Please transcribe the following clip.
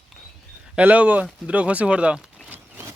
Hello, দুটো ঘষি ভরে দাও।